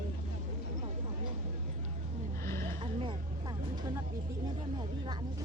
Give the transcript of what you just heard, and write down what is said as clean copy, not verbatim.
อันแม่ตั้งชื่อเพิ่นว่าปีติแม่เด้อแม่วีระแม่เด้